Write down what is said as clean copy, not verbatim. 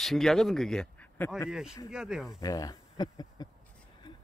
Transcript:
신기하거든, 그게. 아, 예, 신기하대요. 예.